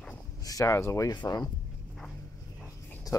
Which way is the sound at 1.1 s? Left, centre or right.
Left.